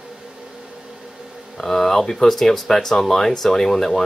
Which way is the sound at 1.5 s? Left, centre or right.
Centre.